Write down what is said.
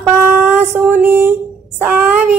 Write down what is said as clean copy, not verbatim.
पासुनी.